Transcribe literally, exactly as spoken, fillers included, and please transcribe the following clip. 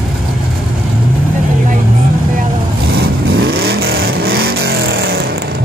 Look at the lights on the other one.